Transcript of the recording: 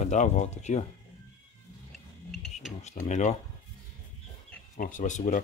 Vai dar a volta aqui, ó. Deixa eu mostrar melhor. Ó, você vai segurar.